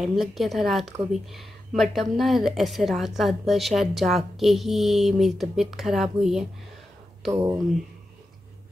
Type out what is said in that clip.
लग गया था रात को भी। बट अब ना ऐसे रात रात भर शायद जाग के ही मेरी तबीयत ख़राब हुई है, तो।